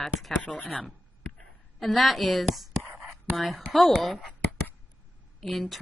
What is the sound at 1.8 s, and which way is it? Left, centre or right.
Speech, centre.